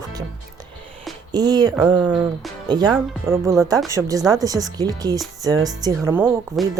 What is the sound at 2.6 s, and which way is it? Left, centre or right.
Speech, centre.